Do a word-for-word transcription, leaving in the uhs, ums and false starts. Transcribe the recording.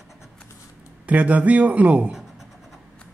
τριάντα δύο no.